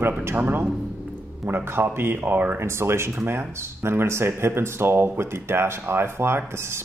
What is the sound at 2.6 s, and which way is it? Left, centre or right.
Speech, right.